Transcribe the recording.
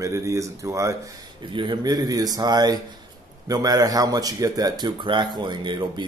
Humidity isn't too high. If your humidity is high, no matter how much you get that tube crackling, it'll be